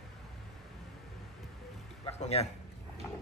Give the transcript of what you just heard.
Lắc luôn nha.